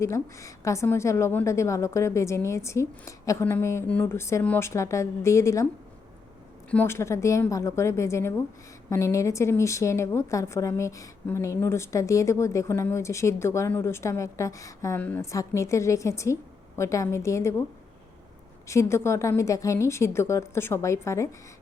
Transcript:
দিলাম। কাঁচামরিচ আর লবণটা দিয়ে ভালো করে ভেজে নিয়েছি। এখন আমি নুডলসের মশলাটা দিয়ে দিলাম। মশলাটা দিয়ে আমি ভালো করে ভেজে নেব, মানে নেড়ে চেড়ে মিশিয়ে নেব। তারপর আমি মানে নুডলসটা দিয়ে দেবো। দেখুন আমি ওই যে সিদ্ধ করা নুডলসটা আমি একটা ছাঁকনিতে রেখেছি, ওইটা আমি দিয়ে দেবো। সিদ্ধ করাটা আমি দেখাইনি, সিদ্ধ করাটা তো সবাই পারে।